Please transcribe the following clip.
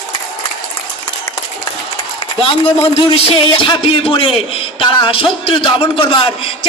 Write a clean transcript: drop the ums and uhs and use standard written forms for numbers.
বঙ্গবন্ধুর সেই ঝাঁপিয়ে পড়ে তারা শত্রু দমন করবার।